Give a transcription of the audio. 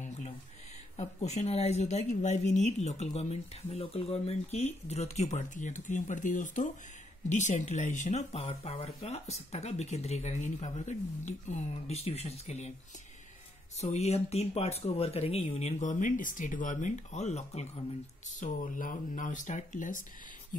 लोग। अब question arise होता है कि why we need local government, हमें लोकल गवर्नमेंट की जरूरत क्यों पड़ती है? तो क्यों पड़ती है दोस्तों? Decentralisation of power, power का, सत्ता का विकेंद्रीकरण, यानी पावर का डिस्ट्रीब्यूशन के लिए। सो ये हम तीन पार्ट्स को कवर करेंगे, union government, state government और local government. So now start last.